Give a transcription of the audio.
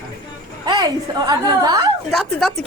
এই যাচ্ছি যাচ্ছি।